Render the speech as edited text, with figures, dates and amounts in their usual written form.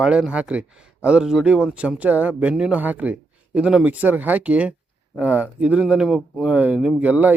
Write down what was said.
ಬಾಳೆಹಣ್ಣು ಹಾಕಿರಿ. ಅದ್ರ ಜೋಡಿ ಒಂದು ಚಮಚ ಬೆಣ್ಣೆನೂ ಹಾಕಿರಿ. ಇದನ್ನು ಮಿಕ್ಸರ್ಗೆ ಹಾಕಿ, ಇದರಿಂದ ನಿಮಗೆಲ್ಲ.